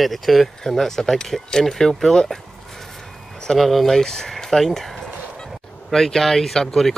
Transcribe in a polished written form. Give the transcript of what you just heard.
32, and that's a big Enfield bullet. That's another nice find. Right guys, I'm going to